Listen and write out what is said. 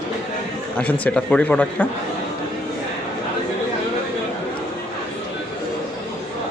আসুন set up করি প্রোডাক্টটা।